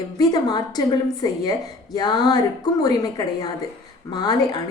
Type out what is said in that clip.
எவ்வித மாற்றங்களும் செய்ய யாருக்கும் உரிமை கிடையாது. மாலை.